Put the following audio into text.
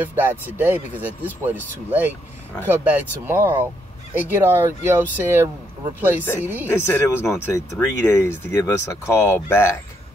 If not today, because at this point it's too late, come back tomorrow and get our, you know what I'm saying, replaced CDs. They said it was going to take 3 days to give us a call back.